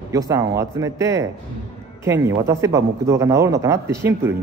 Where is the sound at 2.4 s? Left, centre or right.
Centre.